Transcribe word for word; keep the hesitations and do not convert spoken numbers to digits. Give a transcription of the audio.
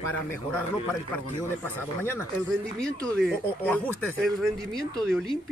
Para mejorarlo para el partido de pasado mañana. El rendimiento de o, o, o el, ajustes. El rendimiento de Olimpia.